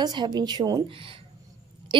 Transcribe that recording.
Have been shown.